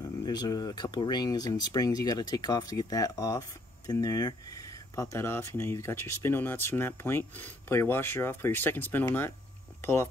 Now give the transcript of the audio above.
There's a couple rings and springs you got to take off to get that off. Then there, pop that off. You know, you've got your spindle nuts from that point. Pull your washer off, pull your second spindle nut, pull off.